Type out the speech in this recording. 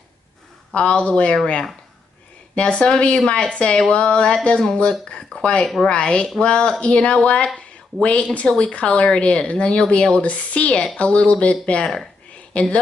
All the way around. Now some of you might say, well, that doesn't look quite right. Well, you know what? Wait until we color it in, and then you'll be able to see it a little bit better. And